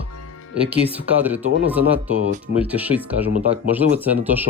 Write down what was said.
Якийсь в кадрі, то воно занадто от мельтішить, скажімо так. Можливо, це не то, що.